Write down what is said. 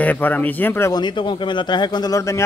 Para mí siempre es bonito con que me la traje con dolor de mi